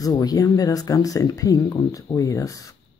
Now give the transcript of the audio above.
So, hier haben wir das Ganze in Pink und ui, das